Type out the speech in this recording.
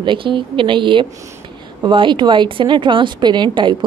देखेंगे कि ना ये वाइट वाइट से ना ट्रांसपेरेंट टाइप।